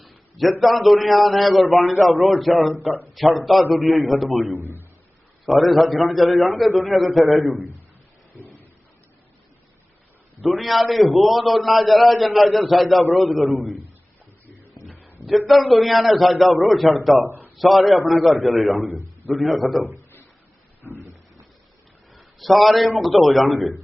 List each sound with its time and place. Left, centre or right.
0.0 s a sound: centre
0.6 s a man's voice: centre
4.6 s a man's voice: right
5.5 s a man's voice: centre
10.4 s a man's voice: centre
15.4 s a man's voice: centre
18.9 s a man's voice: right
19.3 s a man's voice: centre
20.9 s a sound: right
22.1 s a man's voice: centre